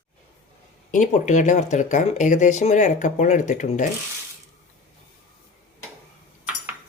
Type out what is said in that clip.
ഇനി പൊട്ടുകടല വറുത്തെടുക്കാം. ഏകദേശം ഒരു അരക്കപ്പോളം എടുത്തിട്ടുണ്ട്.